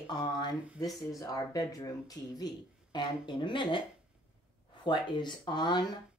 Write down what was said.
On, this is our bedroom TV. And in a minute, what is on